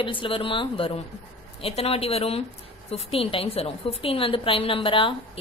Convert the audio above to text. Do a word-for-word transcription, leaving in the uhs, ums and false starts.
டேபிள்ஸ்ல வருமா? வரும். எத்தனை வாட்டி வரும்? ஃபிஃப்டீன் டைம்ஸ் வரும். ஃபிஃப்டீன் வந்து பிரைம் நம்பரா?